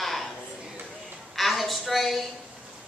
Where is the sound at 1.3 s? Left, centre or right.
Centre.